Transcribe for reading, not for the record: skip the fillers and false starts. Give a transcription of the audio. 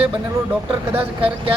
બનેલો ડૉક્ટર કદાચ ક્યારેક.